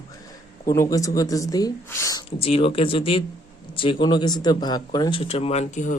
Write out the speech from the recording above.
কোনো কিছুকে যদি জিরোকে যদি যে কোনো কিছুতে ভাগ করেন, সেটার মান কি হবে?